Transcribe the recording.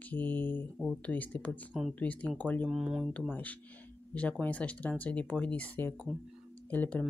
Que o twist, porque com o twist encolhe muito mais. Já com essas tranças, depois de seco, ele permanece.